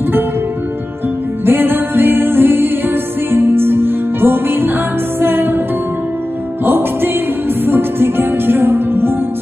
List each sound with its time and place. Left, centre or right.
1.4 s music: right
6.6 s music: right